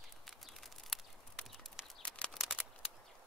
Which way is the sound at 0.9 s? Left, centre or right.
Centre.